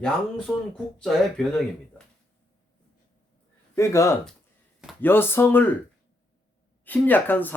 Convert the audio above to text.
양손 국자의 변형입니다. 그러니까 여성을 힘 약한